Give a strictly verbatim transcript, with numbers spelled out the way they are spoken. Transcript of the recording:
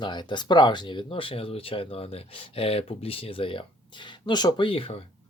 Знаєте, справжнє відношення, звичайно, а не е, публічні заяви. Ну що, поїхали.